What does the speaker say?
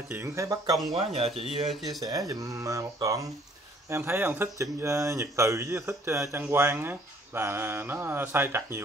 Chuyện thấy bất công quá, nhờ chị chia sẻ giùm một đoạn. Em thấy ông Thích Nhật Từ với Thích Chân Quang á, là nó sai trật nhiều.